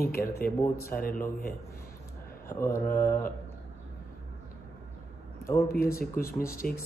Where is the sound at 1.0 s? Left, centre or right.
Left.